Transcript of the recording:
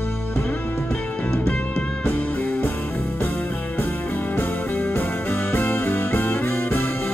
(no speech)